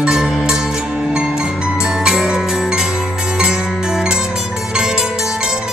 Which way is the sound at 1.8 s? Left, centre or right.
Centre.